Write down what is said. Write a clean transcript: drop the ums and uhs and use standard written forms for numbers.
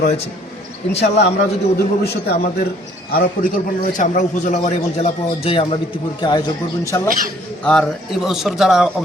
রয়েছে। ইনশাল্লাহ আমরা যদি অদূর ভবিষ্যতে আমাদের আরও পরিকল্পনা রয়েছে, আমরা উপজেলাবাড়ি এবং জেলা পর্যায়ে আমরা বৃত্তি পরীক্ষা আয়োজন করবো ইনশাল্লাহ। আর এবছর যারা